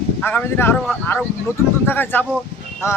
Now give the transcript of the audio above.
আগামী দিনে আরও আরও নতুন নতুন জায়গায় যাব।